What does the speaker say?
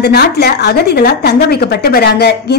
அந்த நாட்டுல அகதிகளா தங்க வைக்கப்பட்டு வராங்க.